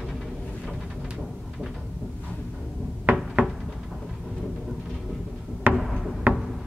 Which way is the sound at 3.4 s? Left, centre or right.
Right.